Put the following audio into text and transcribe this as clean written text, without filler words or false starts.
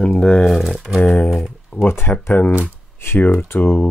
And what happened here to